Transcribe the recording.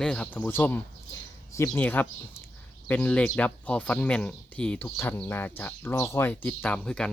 เด้อครับท่านผู้ชม คลิปนี้ครับ เป็นเลขดับพ่อฝันแม่นที่ทุกท่านน่าจะรอคอยติดตามคือกัน